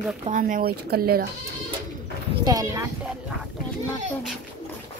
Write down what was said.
जो काम है वो कर ले रहा। टहलना टहलना टहलना टहलना।